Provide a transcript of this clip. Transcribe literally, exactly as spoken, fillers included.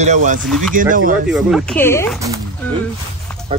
Wansi nibigenda wansi. Okay. Mm.